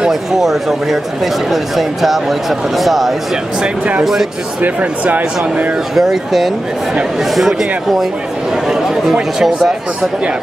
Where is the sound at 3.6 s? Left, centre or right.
Right.